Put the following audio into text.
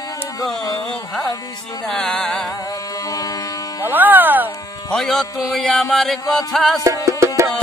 গো ভাবিস না। হয় তুই আমার কথা শুন।